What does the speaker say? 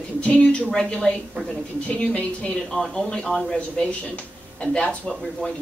Continue to regulate, we're going to continue to maintain it only on reservation, and that's what we're going to